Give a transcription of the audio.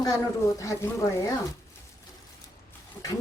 간으로 다 된 거예요.